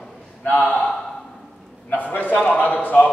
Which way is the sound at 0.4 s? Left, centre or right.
Left.